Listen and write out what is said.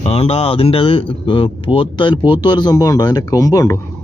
ആണ്ടാ അതിന്റെ അത് പോത്ത് പോലെ സംഭവം ഉണ്ടോ? അതിന്റെ കൊമ്പുണ്ടോ?